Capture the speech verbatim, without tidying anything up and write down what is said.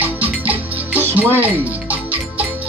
Sway.